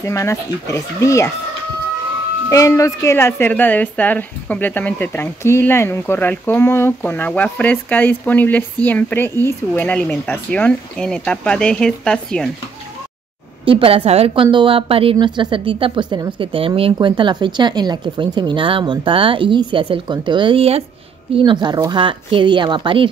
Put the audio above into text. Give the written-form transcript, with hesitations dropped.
Semanas y 3 días, en los que la cerda debe estar completamente tranquila, en un corral cómodo, con agua fresca disponible siempre y su buena alimentación en etapa de gestación. Y para saber cuándo va a parir nuestra cerdita, pues tenemos que tener muy en cuenta la fecha en la que fue inseminada o montada y se hace el conteo de días y nos arroja qué día va a parir.